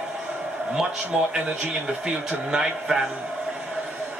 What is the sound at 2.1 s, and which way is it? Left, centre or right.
A man's voice, centre.